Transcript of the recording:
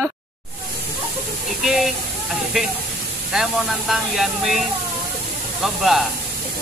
Iki saya mau nantang Yanmi lomba.